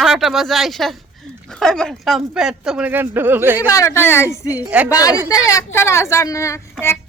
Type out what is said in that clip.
12টা বাজে আইসা কয়বার কাম পেট তো মনে করেন ঢোল হয়ে গেছে। 12টায় আইছি, বাড়িতে একটা রাজা না।